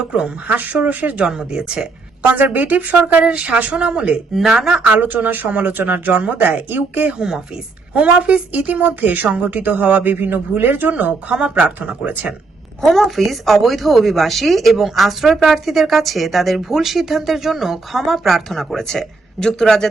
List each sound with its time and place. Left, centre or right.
0.0 s speech: centre
0.4 s speech: right
1.2 s speech: right
2.2 s speech: right
4.4 s speech: centre
4.9 s speech: right
7.2 s speech: centre
7.9 s speech: right
8.5 s speech: right
11.3 s speech: right
11.6 s speech: right
12.8 s speech: centre
18.8 s speech: centre